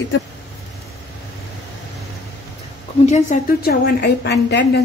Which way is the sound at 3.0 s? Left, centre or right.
Left.